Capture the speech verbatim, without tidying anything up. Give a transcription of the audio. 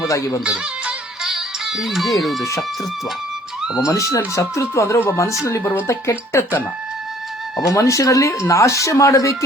ಎಂಬುದಾಗಿ ಬಂದರು. ಪ್ರಿಯ, ಇದೇ ಹೇಳುವುದು ಶತ್ರುತ್ವ. ಒಬ್ಬ ಮನುಷ್ಯನಲ್ಲಿ ಶತ್ರುತ್ವ ಅಂದ್ರೆ ಒಬ್ಬ ಮನುಷ್ಯನಲ್ಲಿ ಬರುವಂತ ಕೆಟ್ಟತನ, ಒಬ್ಬ ಮನುಷ್ಯನಲ್ಲಿ ನಾಶ ಮಾಡಬೇಕೆ.